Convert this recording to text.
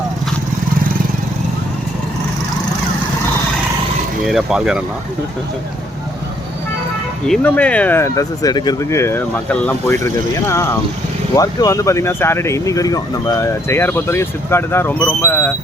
Area பால்காரன் தான். இன்னுமே dresses எடுக்கிறதுக்கு மக்கள் எல்லாம் போயிட்டு இருக்குது. ஏன்னா ஒர்க்கு வந்து பார்த்திங்கன்னா சாட்டர்டே இன்னைக்கு வரைக்கும் நம்ம செய்யாறு பொறுத்த வரைக்கும் சிப்காட் தான் ரொம்ப ரொம்ப.